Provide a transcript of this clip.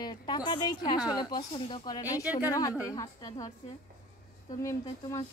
টাকা দেখে আসলে পছন্দ করে না, শূন্য হাতে হাতটা ধরছে। তো মিম, তাই তোমার।